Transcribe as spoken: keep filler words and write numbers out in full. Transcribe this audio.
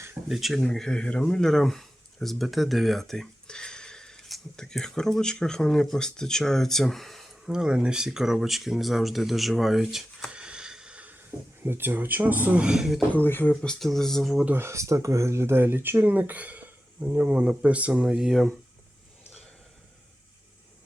Лічильник Гейгера Мюллера С Б Т дев'ять. У таких коробочках вони постачаються, але не всі коробочки не завжди доживають до цього часу, відколи їх випустили з заводу. Ось так виглядає лічильник. На ньому написано є.